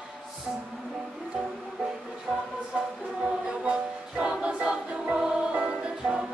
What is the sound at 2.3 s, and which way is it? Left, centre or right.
Music, centre.